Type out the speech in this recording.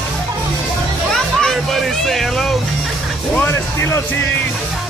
Everybody say hello. We're on Estilo TV.